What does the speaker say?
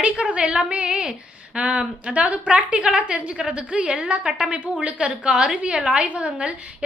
படிக்கிறது எல்லாமே அதாவது ப்ராக்டிக்கலாக தெரிஞ்சுக்கிறதுக்கு எல்லா கட்டமைப்பும் உள்ளுக்க இருக்குது. அறிவியல் ஆய்வகங்கள்.